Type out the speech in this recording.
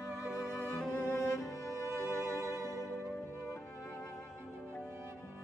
(no speech)